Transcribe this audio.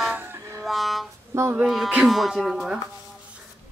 난 왜 이렇게 부어지는 거야?